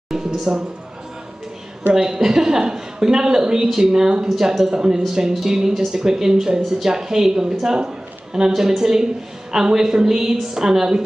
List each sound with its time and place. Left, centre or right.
0.5 s a man's voice: centre
2.0 s speech: centre